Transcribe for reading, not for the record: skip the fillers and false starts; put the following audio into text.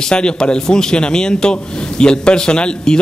Necesarios para el funcionamiento y el personal idóneo.